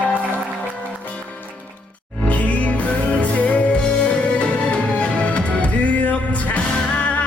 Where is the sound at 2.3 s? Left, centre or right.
Left.